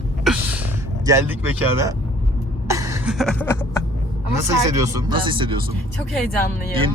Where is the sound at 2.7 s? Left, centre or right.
Centre.